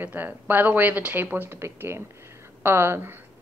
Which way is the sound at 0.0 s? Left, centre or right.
Right.